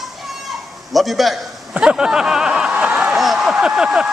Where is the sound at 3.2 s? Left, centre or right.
Centre.